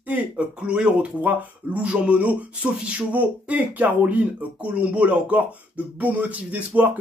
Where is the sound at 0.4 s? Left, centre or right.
Right.